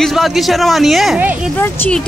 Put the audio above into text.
किस बात की शर्म आनी है? मैं इधर चीटिंग।